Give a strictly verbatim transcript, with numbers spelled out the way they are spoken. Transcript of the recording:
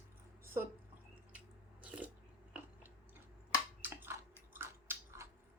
สด